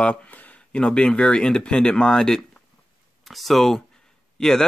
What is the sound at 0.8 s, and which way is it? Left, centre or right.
Speech, centre.